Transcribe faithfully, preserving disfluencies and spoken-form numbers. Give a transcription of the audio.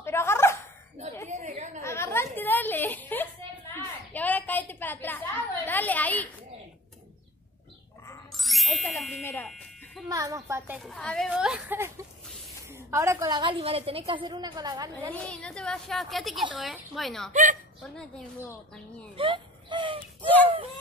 Pero agarra. No tiene ganas de Agarrate, dale. Y ahora cáete para atrás. Dale, ahí. Esta es la primera. Más, más patética. A ver, vos. Ahora con la Gali, vale, tenés que hacer una con la Gali. Dale. Vení, no te vayas, quédate quieto, eh. Bueno. Ponete vos también.